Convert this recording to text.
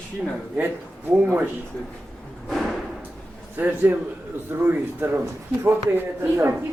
Это помощь совсем с других сторон. Что ты это там?